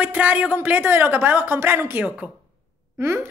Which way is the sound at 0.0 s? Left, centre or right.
Right.